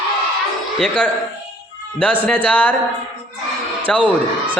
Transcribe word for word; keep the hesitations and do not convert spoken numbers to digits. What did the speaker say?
એક દસ ને ચાર ચૌદ.